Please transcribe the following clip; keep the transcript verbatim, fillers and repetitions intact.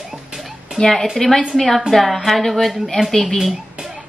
Yeah, it reminds me of the Hollywood M T V.